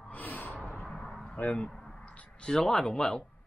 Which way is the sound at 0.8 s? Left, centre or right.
Centre.